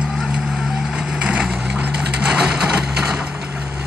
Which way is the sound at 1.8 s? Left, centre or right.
Right.